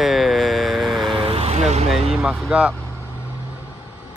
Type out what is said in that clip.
常々言いますが、